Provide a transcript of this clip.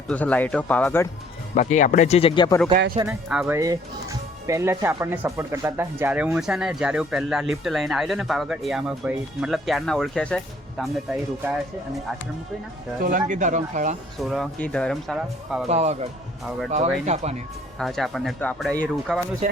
તો છે લાઇટો પાવાગઢ. બાકી આપણે જે જગ્યા પર રોકાયા છે ને, આ ભાઈ પહેલેથી આપણને સપોર્ટ કરતા હતા. જ્યારે હું છે ને, જ્યારે હું પહેલાં લિફ્ટ લઈને આવેલો ને પાવાગઢ, એ આમાં ભાઈ મતલબ ત્યારના ઓળખ્યા છે, તો અમને ત્યાં રોકાયા છે. અને આશ્રમ કઈ ના? સોલંકી ધર્મશાળા. સોલંકી ધર્મશાળા, પાવાગઢ. પાવાગઢ. પાવાગઢ. તો પાવાગઢ. ચાંપાનેર. હા, ચાંપાનેર. તો આપણે અહીં રોકાવાનું છે.